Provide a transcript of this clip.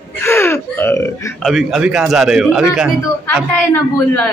अभी कहाँ जा रहे हो? अभी कहाँ? तो आता है ना बोलना।